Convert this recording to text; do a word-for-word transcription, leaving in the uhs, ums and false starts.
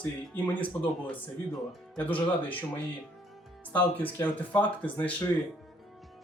І мені сподобалося це відео. Я дуже радий, що мої сталкерські артефакти знайшли.